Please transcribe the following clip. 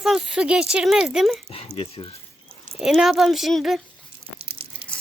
Su geçirmez değil mi? Geçirir. Ne yapalım şimdi?